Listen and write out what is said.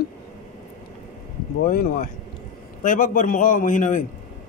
0.1. طيب أكبر مقاومة هنا وين؟